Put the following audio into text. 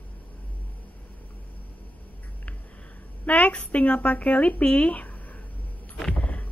Next, tinggal pakai lippie.